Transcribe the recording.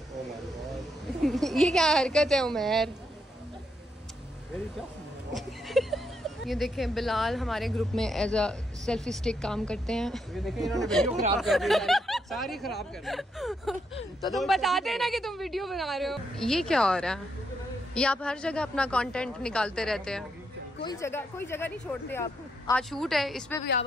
ये क्या हरकत है उमैर? ये देखें बिलाल हमारे ग्रुप में as a selfie stick काम करते हैं। ये देखें इन्होंने वीडियो खराब कर दी, सारी खराब कर दी। तो तुम बताते हैं ना कि तुम वीडियो बना रहे हो। ये क्या हो रहा है? ये आप हर जगह अपना कंटेंट निकालते रहते हैं, कोई जगह नहीं छोड़ते आप। आज शूट है, इस पे भी आप।